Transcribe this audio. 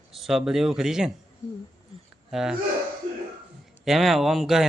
સોબળી ઉખડી છે ને. હા, એમ ઓમ કહે.